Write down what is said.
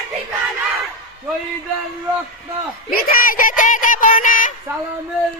শহীদের রক্ত বৃথায় যেতে দেব না। সালামের।